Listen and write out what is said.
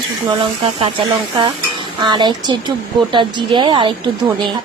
শুকনো লঙ্কা, কাঁচা লঙ্কা, আর হচ্ছে একটু গোটা জিরে আর একটু ধনে।